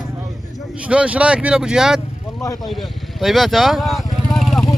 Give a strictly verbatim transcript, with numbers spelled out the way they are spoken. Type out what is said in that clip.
شلون إيش رأيك بينا أبو جهاد؟ والله طيبات. طيبات ها؟